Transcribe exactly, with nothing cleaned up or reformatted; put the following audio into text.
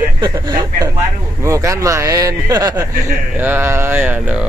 Yang baru. Bukan main. Ya, ya, aduh.